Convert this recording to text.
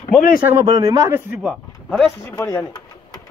Mobili in sakama balo nin ma a bɛ sisi bɔ, a bɛ sisi bɔ nin yan de.